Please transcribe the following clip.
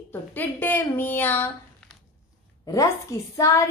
तो टिड्डे मियां रस की सारी।